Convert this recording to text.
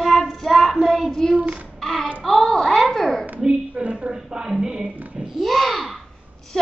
Have that many views at all ever. At least for the first 5 minutes. Yeah.